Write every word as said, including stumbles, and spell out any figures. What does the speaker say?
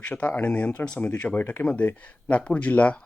दक्षता आणि नियंत्रण समितीच्या बैठकीमध्ये नागपूर जिल्हा.